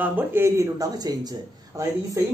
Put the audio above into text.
ആകുമ്പോൾ ഏരിയയിൽ ഉണ്ടാകുന്ന ചേഞ്ച്. അതായത് ഈ സെയിം.